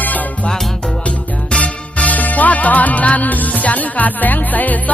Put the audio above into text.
เข้าบังดวงจันทร์ เพราะตอนนั้นจันทร์ขาดแสงใส